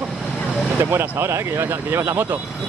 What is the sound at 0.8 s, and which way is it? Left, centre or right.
Speech, right.